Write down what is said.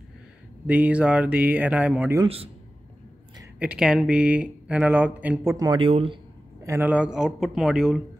These are the NI modules. It can be analog input module, analog output module.